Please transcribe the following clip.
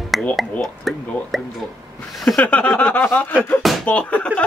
冇啊冇啊，睇唔到啊，睇唔到啊。波。